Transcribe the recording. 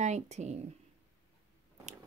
19.